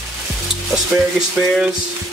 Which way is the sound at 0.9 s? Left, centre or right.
Right.